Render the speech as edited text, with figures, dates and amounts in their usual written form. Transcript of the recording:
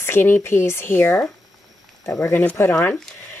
Skinny piece here that we're going to put on.